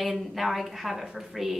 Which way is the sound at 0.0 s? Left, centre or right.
Centre.